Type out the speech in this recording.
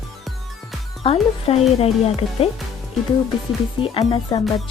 ಆಲೂ fry ready ಆಗುತ್ತೆ. ಇದು ಬಿಸಿ ಬಿಸಿ ಅನ್ನ ಸಾಂಬಾರು.